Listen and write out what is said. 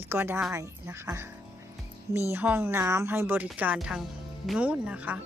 ก็ได้นะคะ มีห้องน้ำให้บริการทางนู้นนะคะ